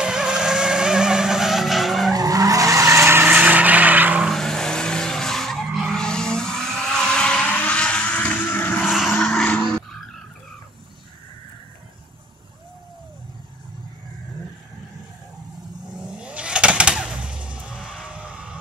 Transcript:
(no speech)